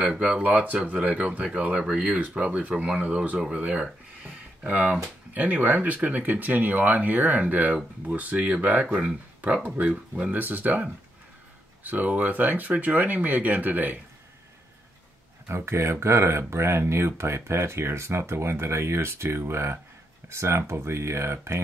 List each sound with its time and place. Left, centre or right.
0.2 s speech: right
15.4 s speech: right